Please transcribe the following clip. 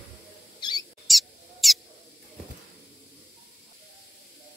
(no speech)